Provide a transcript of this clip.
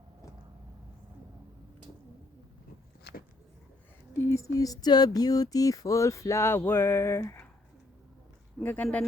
This is the beautiful flower. Ang gaganda.